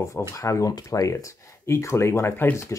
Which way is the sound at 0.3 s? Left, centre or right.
Left.